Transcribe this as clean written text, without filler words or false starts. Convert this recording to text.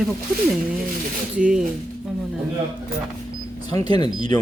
제법 컸네. 그지? 어머나. 상태는 이령.